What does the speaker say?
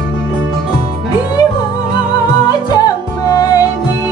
미워 정말.